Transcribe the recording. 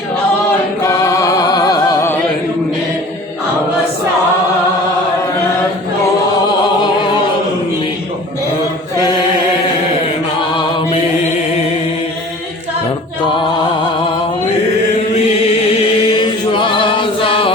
അവസാനത്തോളം നീ നിർത്തേണമേ. കർത്താവേ, വിശ്വാസ.